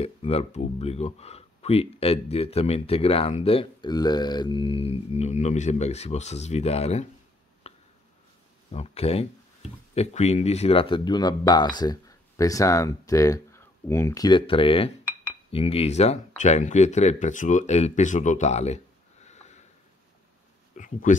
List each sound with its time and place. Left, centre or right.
0.0 s speech: left
7.7 s a sound: left
8.7 s speech: left
19.2 s sniff: left
20.7 s speech: left